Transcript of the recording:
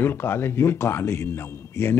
يلقى عليه يلقى عليه النوم.